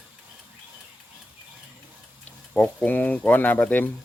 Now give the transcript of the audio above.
ปอกกุ้งก่อนนะป้าเต็ม